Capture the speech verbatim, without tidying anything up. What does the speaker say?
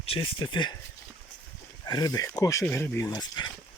Чистити гриби. Кошик грибів назбирав.